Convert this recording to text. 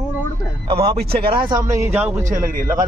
Road पे। वहाँ पीछे करा है, सामने ही जहाँ पीछे लग रही है लगा।